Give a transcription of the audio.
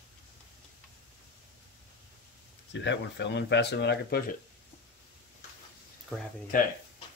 See, that one fell in faster than I could push it. Gravity. Okay.